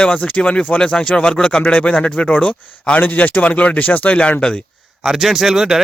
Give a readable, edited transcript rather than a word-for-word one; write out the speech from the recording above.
161B 4 lane sanction work కూడా complete అయిపోయింది. 100 feet road. ఆ నుంచి just 1 kilometre distance తో ఈ ల్యాండ్ ఉంటుంది. అర్జెంట్ సేల్ ఉంది. డైరెక్ట్.